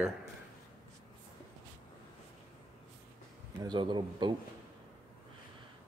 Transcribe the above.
There's our little boat.